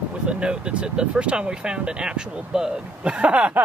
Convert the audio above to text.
With a note that said, the first time we found an actual bug.